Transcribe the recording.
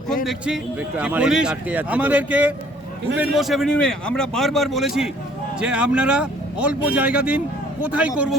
এখন দেখছি পুলিশ আমাদেরকে ভূপেন বোস এভিনিউয়ে আমরা বারবার বলেছি যে আপনারা অল্প জায়গা দিন, কোথায় করব।